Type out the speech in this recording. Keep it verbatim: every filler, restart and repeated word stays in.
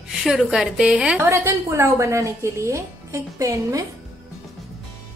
शुरू करते हैं। नवरत्न पुलाव बनाने के लिए एक पैन में।